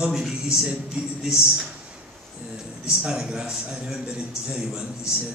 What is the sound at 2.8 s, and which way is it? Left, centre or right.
Speech, centre.